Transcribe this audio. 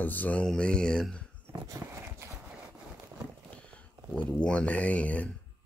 Zoom in with one hand.